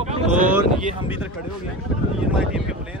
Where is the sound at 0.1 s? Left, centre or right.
Right.